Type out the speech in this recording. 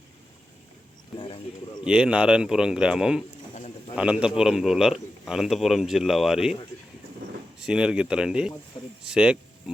ఏ నారాయణపురం గ్రామం, అనంతపురం రూరల్, అనంతపురం జిల్లా వారి సీనియర్ గిత్తలండి. షేక్.